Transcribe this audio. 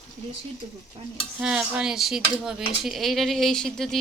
হ্যাঁ, পানি সিদ্ধ হবে। এই সিদ্ধ দিয়ে।